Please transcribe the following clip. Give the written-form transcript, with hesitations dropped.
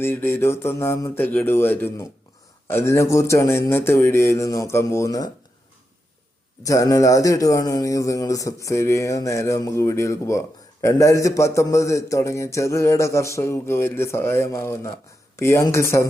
21-ാമത്തെ ഗഡു വരുന്നു. അതിനെക്കുറിച്ചാണ് ഇന്നത്തെ വീഡിയോയിൽ നോക്കാൻ പോകുന്നത്. ചാനൽ ആദ്യമായിട്ട് കാണുകയാണെങ്കിൽ നിങ്ങൾ സബ്സ്ക്രൈബ് ചെയ്യുക. നേരെ നമുക്ക് വീഡിയോയിലേക്ക് പോകാം. 2019 തുടങ്ങിയ ചെറുകിട കർഷകർക്ക് വലിയ സഹായമാകുന്ന PM Kisan.